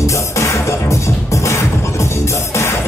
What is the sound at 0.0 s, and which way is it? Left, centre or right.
Music, left.